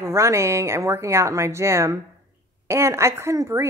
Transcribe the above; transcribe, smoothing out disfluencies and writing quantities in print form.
Running and working out in my gym, and I couldn't breathe.